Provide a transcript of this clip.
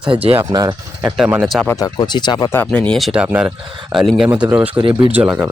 যে আপনার একটা মানে চা পাতা, কচি চা পাতা আপনি নিয়ে সেটা আপনার লিঙ্গের মধ্যে প্রবেশ করিয়ে বীর্য লাগাবেন।